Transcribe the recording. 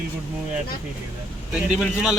Good movie ആയിട്ട് feel ചെയ്തത്. Sentiments നല്ല.